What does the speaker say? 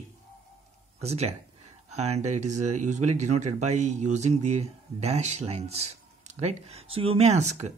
Is it clear? And it is usually denoted by using the dash lines, right? So you may ask,